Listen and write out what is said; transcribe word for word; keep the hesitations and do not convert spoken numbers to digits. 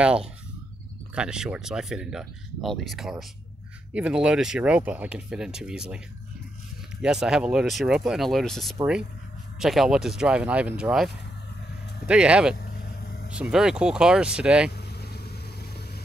Well, I'm kind of short, so I fit into all these cars. Even the Lotus Europa I can fit into easily. Yes, I have a Lotus Europa and a Lotus Esprit. Check out What Does Drivin' Ivan Drive. But there you have it. Some very cool cars today.